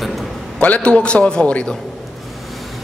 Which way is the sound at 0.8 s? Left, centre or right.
Left.